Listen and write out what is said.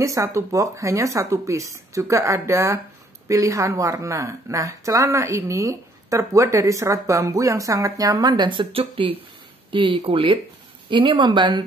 Ini satu box hanya satu piece. Juga ada pilihan warna. Nah, celana ini terbuat dari serat bambu yang sangat nyaman dan sejuk di kulit. Ini membantu.